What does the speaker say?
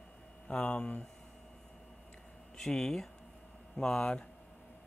G mod.